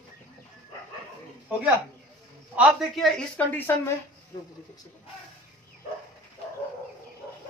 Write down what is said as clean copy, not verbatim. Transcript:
हो गया। आप देखिए इस कंडीशन में।